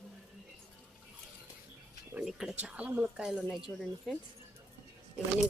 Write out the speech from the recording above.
ఇక్కడ చాలా ములక్కాయలు ఉన్నాయి చూడండి ఫ్రెండ్స్. ఇవన్నీ.